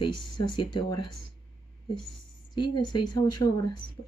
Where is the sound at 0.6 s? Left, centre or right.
Centre.